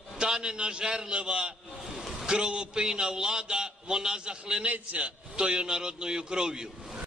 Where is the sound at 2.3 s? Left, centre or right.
Right.